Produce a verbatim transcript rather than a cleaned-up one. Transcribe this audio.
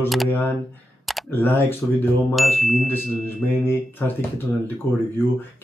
Δωρεάν. Like στο βίντεό μας, μείνετε συντονισμένοι, θα έρθει και το αναλυτικό review.